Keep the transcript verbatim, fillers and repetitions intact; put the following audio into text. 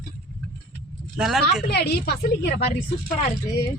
நல்லா இருக்கு. சாப்பிடலையாடி? பசலிக்கீரை பாரு, சூப்பரா இருக்கு.